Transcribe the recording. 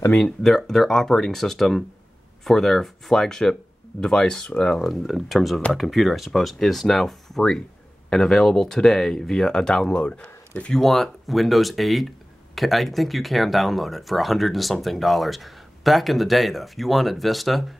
I mean, their operating system for their flagship device, in terms of a computer, I suppose, is now free and available today via a download. If you want Windows 8, I think you can download it for $100 and something dollars. Back in the day, though, if you wanted Vista,